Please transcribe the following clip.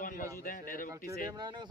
मौजूद हैं डेरा बुगटी से।